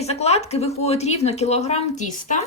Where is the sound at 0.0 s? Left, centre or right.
Centre.